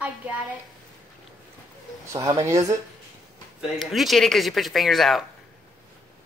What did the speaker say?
I got it. So how many is it? Say again. You cheated because you put your fingers out.